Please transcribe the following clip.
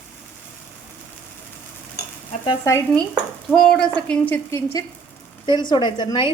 आता साईडनी थोडंसं किंचित किंचित तेल सोडायचं नाही.